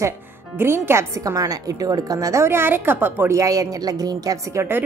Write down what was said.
Green ക്യാപ്സിക്കമാണ് ഇട്ട് കൊടുക്കുന്നത്. ഒരു അര കപ്പ് പൊടിയായി അരിഞ്ഞിട്ടുള്ള ഗ്രീൻ ക്യാപ്സിക്കം ഇട്ട് ഒരു